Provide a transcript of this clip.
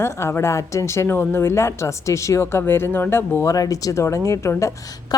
അവിടെ അറ്റൻഷനും ഒന്നുമില്ല, trust issue ഒക്കെ വരുന്നുണ്ട്, ബോറടിച്ച് തുടങ്ങിയിട്ടുണ്ട്.